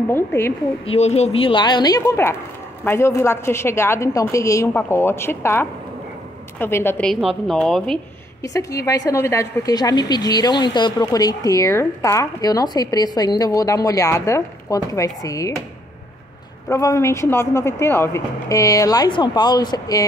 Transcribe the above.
Bom tempo e hoje eu vi lá, eu nem ia comprar, mas eu vi lá que tinha chegado, então peguei um pacote, tá? Eu vendo a 3,99. Isso aqui vai ser novidade porque já me pediram, então eu procurei ter, tá? Eu não sei preço ainda, eu vou dar uma olhada quanto que vai ser. Provavelmente 9,99. Lá em São Paulo,